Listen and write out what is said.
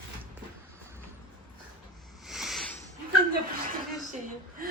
Hemen yapıştırıyor şeyi.